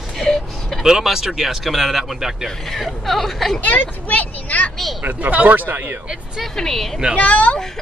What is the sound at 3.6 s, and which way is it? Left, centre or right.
Speech, left.